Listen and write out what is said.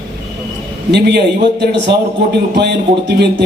ನಿಮಗೆ 52,000 ಕೋಟಿ ರೂಪಾಯಿಯನ್ನು ಕೊಡ್ತೀವಿ ಅಂತ.